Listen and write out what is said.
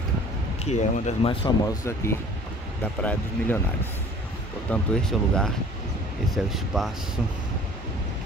Que é uma das mais famosas aqui da Praia dos Milionários. Portanto, este é o lugar, esse é o espaço.